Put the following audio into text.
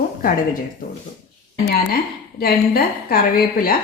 കടുക് ചേർത്ത് കൊടുത്തു. ഞാൻ 2 കറിവേപ്പില.